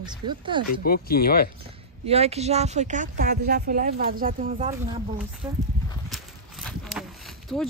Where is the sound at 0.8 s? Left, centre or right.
Left.